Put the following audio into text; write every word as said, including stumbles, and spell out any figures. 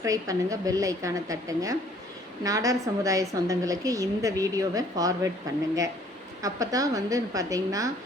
Subscribe பண்ணுங்கள், bell ஐக்கானை தட்டுங்க. நாடார் சமுதாய சொந்தங்களுக்கு இந்த வீடியோவை ஃபார்வர்ட் பண்ணுங்கள். அப்போ தான் வந்து பார்த்திங்கன்னா.